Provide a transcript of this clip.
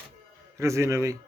резиновий.